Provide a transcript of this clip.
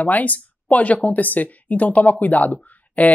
Mas pode acontecer, então toma cuidado.